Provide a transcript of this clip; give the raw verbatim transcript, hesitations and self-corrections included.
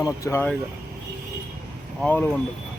అనొచ్చు హాయిగా, మామూలుగా ఉండదు.